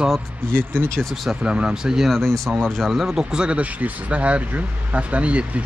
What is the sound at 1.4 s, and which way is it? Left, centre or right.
Speech, right.